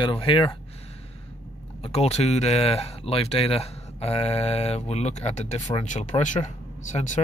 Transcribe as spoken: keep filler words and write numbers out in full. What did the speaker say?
Out of here, I'll go to the live data. Uh, we'll look at the differential pressure sensor.